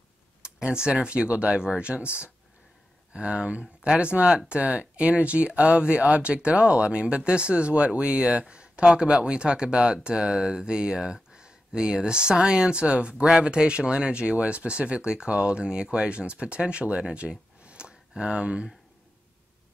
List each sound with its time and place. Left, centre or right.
0.4 s speech: centre
3.1 s speech: centre